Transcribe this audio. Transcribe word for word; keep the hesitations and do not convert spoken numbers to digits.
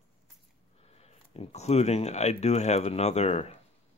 Including, I do have another.